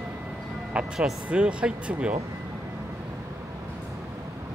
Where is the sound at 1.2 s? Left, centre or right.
Centre.